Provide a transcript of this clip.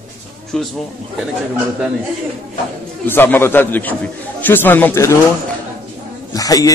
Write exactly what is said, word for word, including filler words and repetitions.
شو اسمه؟ كأنك شايفه مرة ثانية، بس مرة ثالثة بدك تشوفي. شو اسمها المنطقة اللي هون؟ الحية.